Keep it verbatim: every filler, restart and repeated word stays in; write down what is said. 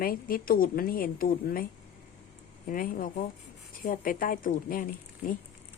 ไหมนี่ตูดมันเห็นตูดมันไหม เห็นไหมเราก็เชือดไปใต้ตูดเนี่ยนี่นี่